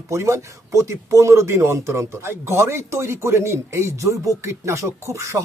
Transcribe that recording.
পরিমাণ প্রতি 15 দিন অন্তর অন্তর। তাই ঘরেই তৈরি করে নিন এই জৈব কীটনাশক খুব সহজ।